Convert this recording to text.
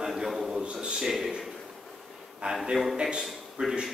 And the other was a state agent. And they were ex-British.